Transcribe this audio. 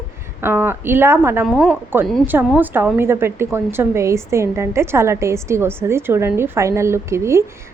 ఇలా మనము కొంచెము స్టవ్ మీద పెట్టి కొంచెం వేయిస్తే ఏంటంటే చాలా టేస్టీగా వస్తుంది. చూడండి ఫైనల్ లుక్ ఇది.